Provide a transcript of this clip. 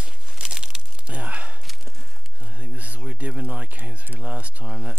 Yeah, so I think this is where Deb and I came through last time. That